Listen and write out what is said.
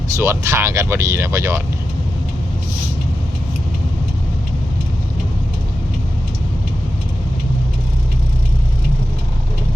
สวนทางกันพอดีนะพ่อยอด